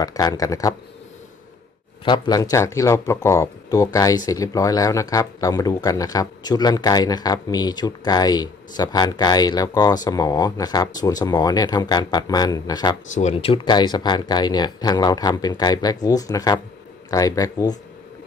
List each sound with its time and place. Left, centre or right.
0.0 s speech: centre
2.0 s speech: centre
13.1 s speech: left